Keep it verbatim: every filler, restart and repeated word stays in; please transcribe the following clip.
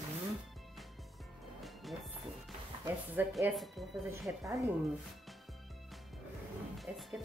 E assim. Essas aqui, essa aqui eu vou fazer de retalhinho. Essa aqui é